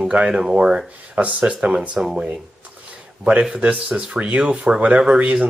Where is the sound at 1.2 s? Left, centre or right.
Right.